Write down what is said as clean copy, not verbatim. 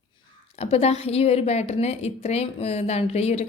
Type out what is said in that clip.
അപ്പോൾ ഇതാ ഈ ഒരു ബാറ്ററിന് ഇത്രയും ഇതാണ് ഈ ഒരു.